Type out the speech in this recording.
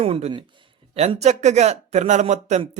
ఉంటుంది. ఎంచక్కగా తిరణాలు మొత్తం.